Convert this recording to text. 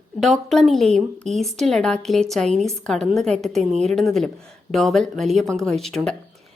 ഡോക്ലമിലെയും east ലഡാക്കിലെ Chinese കടന്നുകയറ്റത്തെ നേരിടുന്നതിലും Doval വലിയ പങ്ക് വഹിച്ചിട്ടുണ്ട്.